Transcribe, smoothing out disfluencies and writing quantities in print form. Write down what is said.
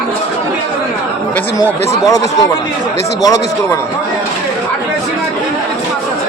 বেশি বড় পিস করবো না, বেশি বড় পিস করবো না। আর বেশি না, 3 পিস মাছ আছে।